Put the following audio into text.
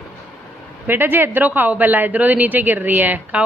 बेटा जी इधरों खाओ पहला, इधरों नीचे गिर रही है, खाओ।